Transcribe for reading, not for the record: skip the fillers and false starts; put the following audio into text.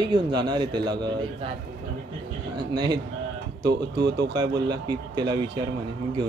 घेऊन जाणार आहे त्याला. नाही, तो काय बोलला की त्याला विचार म्हणे, मी घेऊन.